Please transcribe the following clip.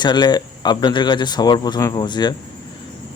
ছাড়লে আপনাদের কাছে সবার প্রথমে পৌঁছে যায়।